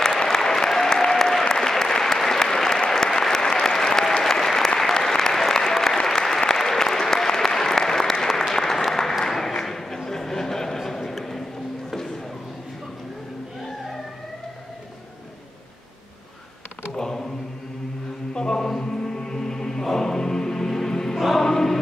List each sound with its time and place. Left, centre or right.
0.3 s applause: centre
9.3 s a sound: centre
16.9 s mantra: centre
18.3 s chant: left
18.8 s music: left
21.2 s music: centre
21.5 s choir: centre